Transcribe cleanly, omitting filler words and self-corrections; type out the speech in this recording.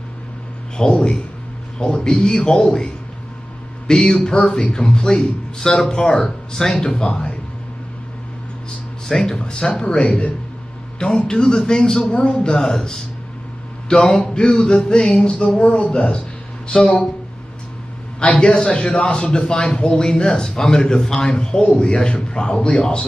Holy, holy, be ye holy. Be you perfect, complete, set apart, sanctified. Sanctified, separated. Don't do the things the world does. Don't do the things the world does. So, I guess I should also define holiness. If I'm going to define holy, I should probably also